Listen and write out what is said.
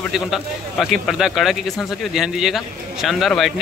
प्रति क्विंटल। बाकी पर्दा कड़ा के किसान साथियों ध्यान दीजिएगा, शानदार व्हाइटनेस।